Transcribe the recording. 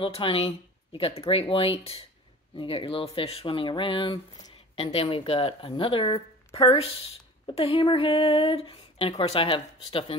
Little tiny, you got the great white, and you got your little fish swimming around. And then we've got another purse with the hammerhead. And of course I have stuff in.